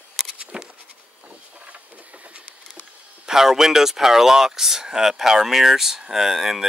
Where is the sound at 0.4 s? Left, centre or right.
Right.